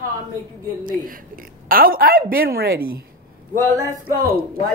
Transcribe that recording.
How I make you get late? I've been ready. Well, let's go. Why?